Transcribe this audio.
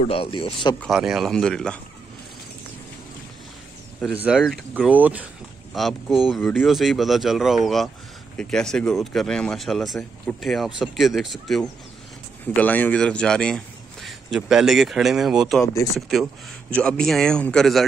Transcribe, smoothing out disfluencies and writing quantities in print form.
डाल दी और सब खा रहे हैं अल्हम्दुलिल्लाह। रिज़ल्ट ग्रोथ आपको वीडियो से ही पता चल रहा होगा कि कैसे ग्रोथ कर रहे हैं माशाल्लाह से। पुट्ठे आप सबके देख सकते हो, गलाइयों की तरफ जा रहे हैं। जो पहले के खड़े हुए हैं वो तो आप देख सकते हो, जो अभी आए हैं उनका रिज़ल्ट।